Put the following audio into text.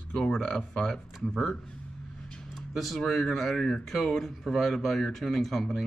Go over to F5 convert. This is where you're going to enter your code provided by your tuning company.